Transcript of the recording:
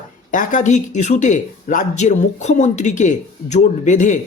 একাধিক ইস্যুতে রাজ্যের মুখ্যমন্ত্রীকে জোট বেঁধে।